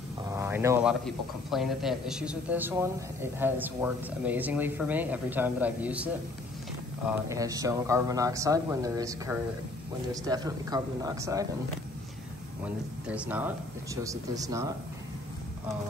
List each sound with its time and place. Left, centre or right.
0.2 s a man's voice: centre
7.1 s speech: centre
12.6 s a man's voice: centre